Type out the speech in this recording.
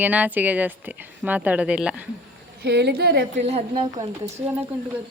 ನಾಚಿಕೆ ಜಾಸ್ತಿ, ಮಾತಾಡೋದಿಲ್ಲ. ಹೇಳಿದ್ದಾರೆ ಏಪ್ರಿಲ್ 14 ಅಂತ, ಸುವರ್ಣಕೊಂಡು.